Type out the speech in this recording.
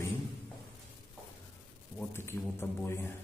Вот такие вот обои.